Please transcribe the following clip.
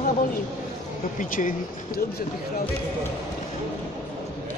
Bolí. Do píči. Dobře, ty chrál.